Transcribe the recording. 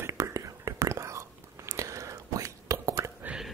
Le plumard. Oui, trop cool.